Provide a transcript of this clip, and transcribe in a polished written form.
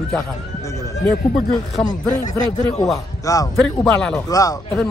Du caaxaan. Mais ku bëgg xam vrai vrai vrai Uba. Waaw. Vrai Uba laa la wax. Waaw.